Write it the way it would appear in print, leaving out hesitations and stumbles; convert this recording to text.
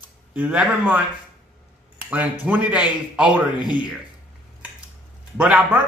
11 months and 20 days older than he is. But our